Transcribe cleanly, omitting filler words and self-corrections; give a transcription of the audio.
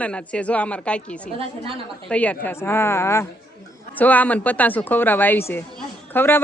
ના છે. જો અમાર કાકી છે, તૈયાર થયા છે. હા, જો આ મને પતાસું ખવડાવવા આવી છે, ખવડાવવા.